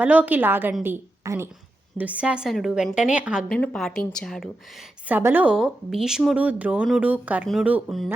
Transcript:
సభలోకి లాగండి అని. దుశ్శాసనుడు వెంటనే ఆజ్ఞను పాటించాడు. సభలో భీష్ముడు, ద్రోణుడు, కర్ణుడు ఉన్న.